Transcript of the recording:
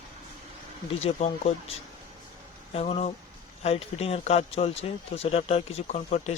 DJ Pankaj. এখনও light ফিটিংয়ের কাজ চলছে, তো সেট আপটা কিছুক্ষণ পর টেস্ট।